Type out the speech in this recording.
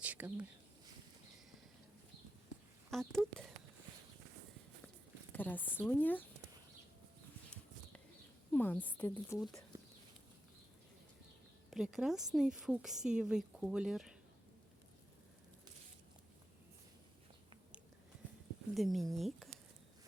А тут красуня Манстедвуд. Прекрасний фуксієвий колір. Домініка.